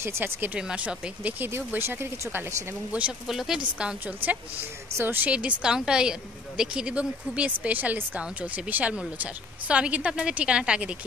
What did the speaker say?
এসেছি আজকে ড্রিমার শপে, দেখিয়ে দিও বৈশাখের কিছু কালেকশন এবং বৈশাখ উপলক্ষে ডিসকাউন্ট চলছে। সো সেই ডিসকাউন্টটা দেখিয়ে দিব এবং খুবই স্পেশাল ডিসকাউন্ট চলছে, বিশাল মূল্য ছাড়। সো আমি কিন্তু আপনাদের ঠিকানাটা আগে দেখিয়ে।